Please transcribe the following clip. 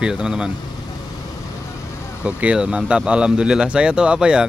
Teman-teman. Gokil, mantap, alhamdulillah. Saya tuh apa ya,